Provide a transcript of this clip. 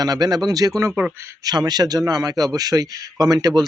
জানাবেন এবং যে কোনো সমস্যার জন্য আমাকে অবশ্যই কমেন্টে বলতে।